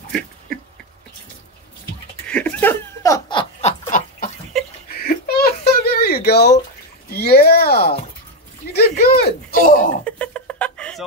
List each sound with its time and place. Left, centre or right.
2.2 s snicker: centre
4.9 s a sound: left
10.0 s music: centre